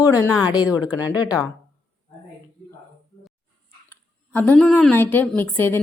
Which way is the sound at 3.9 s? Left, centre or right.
Centre.